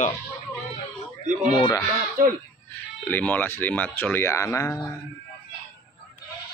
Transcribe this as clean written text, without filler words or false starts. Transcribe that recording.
Murah. 15.5 cul ya ana.